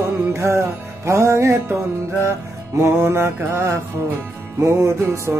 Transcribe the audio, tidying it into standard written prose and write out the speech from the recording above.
সন্ধ্যা ভাঙে তন্দ্ৰা মন আকাশৰ মধু।